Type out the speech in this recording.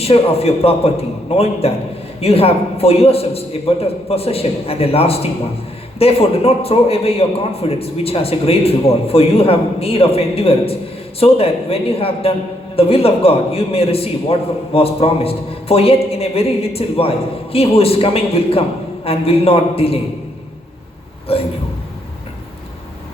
Of your property, knowing that you have for yourselves a better possession and a lasting one. Therefore, do not throw away your confidence, which has a great reward, for you have need of endurance, so that when you have done the will of God, you may receive what was promised. For yet in a very little while, he who is coming will come and will not delay. Thank you.